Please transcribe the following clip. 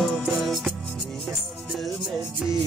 ඔබ නිහඬ මැදි.